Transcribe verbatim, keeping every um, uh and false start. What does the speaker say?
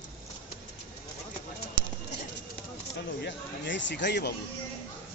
बंद हो गया, हम यही सीखा ही है बाबू।